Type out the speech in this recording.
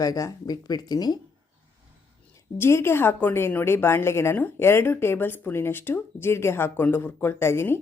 ಇವಾಗ ಬಿಟ್ಬಿಡ್ತೀನಿ. ಜೀರಿಗೆ ಹಾಕ್ಕೊಂಡು ನೋಡಿ, ಬಾಣಲೆಗೆ ನಾನು 2 ಟೇಬಲ್ ಸ್ಪೂನಿನಷ್ಟು ಜೀರಿಗೆ ಹಾಕ್ಕೊಂಡು ಹುರ್ಕೊಳ್ತಾ ಇದ್ದೀನಿ.